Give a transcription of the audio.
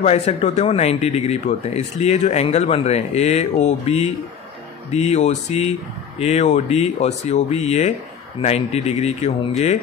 Bisect होते हैं वो 90 डिग्री पे होते हैं, इसलिए जो एंगल बन रहे हैं AOB, DOC, AOD और COB, ये 90 डिग्री के होंगे।